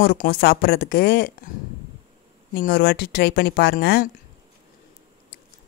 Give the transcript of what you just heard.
இருக்கும் சாப்பிட்றதுக்கு. நீங்கள் ஒரு வாட்டி ட்ரை பண்ணி பாருங்கள்.